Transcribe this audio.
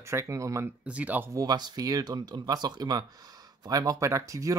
Tracken und man sieht auch, wo was fehlt und was auch immer. Vor allem auch bei der Aktivierung.